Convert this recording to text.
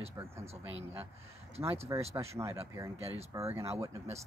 Gettysburg, Pennsylvania. Tonight's a very special night up here in Gettysburg, and I wouldn't have missed